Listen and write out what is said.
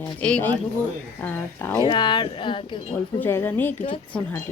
এই তাও অল্প জায়গা নিয়ে কিছুক্ষণ হাঁটি।